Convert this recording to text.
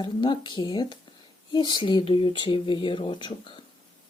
Накид і слідуючий веєрочок.